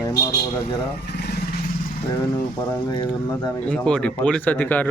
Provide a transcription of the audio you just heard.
MRO దగ్గర revenue పరంగా ఏది ఉన్నా దానికి ఇంకోటి పోలీస్ అధికారులు.